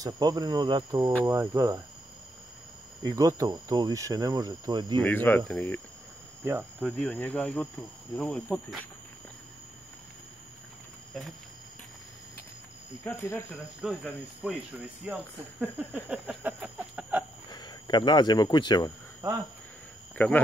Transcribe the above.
Se pobrinuo da to, gledaj. I gotovo, to više ne može, to je dio njega. Ni izvaditi, ni... Ja, to je dio njega i gotovo, jer ovo je poteško. E. I kad ti reče da ćeš doći da mi spojiš ove sijalice? Kad nađemo, kućemo. A? Kad